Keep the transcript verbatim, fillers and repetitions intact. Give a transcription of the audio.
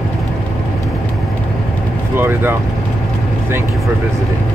Florida, thank you for visiting.